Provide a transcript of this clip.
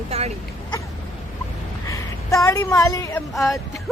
તાળી. તાળી માલી.